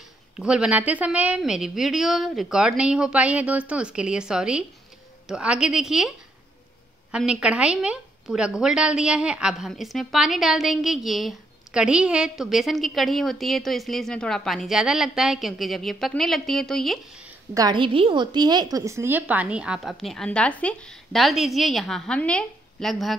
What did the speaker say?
घोल बनाते समय मेरी वीडियो रिकॉर्ड नहीं हो पाई है दोस्तों, उसके लिए सॉरी। तो आगे देखिए, हमने कढ़ाई में पूरा घोल डाल दिया है। अब हम इसमें पानी डाल देंगे। ये कढ़ी है तो बेसन की कढ़ी होती है, तो इसलिए इसमें थोड़ा पानी ज़्यादा लगता है, क्योंकि जब ये पकने लगती है तो ये गाढ़ी भी होती है, तो इसलिए पानी आप अपने अंदाज से डाल दीजिए। यहाँ हमने लगभग